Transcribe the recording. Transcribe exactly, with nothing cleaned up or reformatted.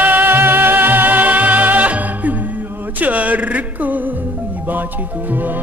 Io cerco i baci tuoi.